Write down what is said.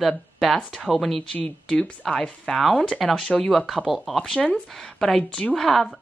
The best Hobonichi dupes I've found, and I'll show you a couple options, but I do have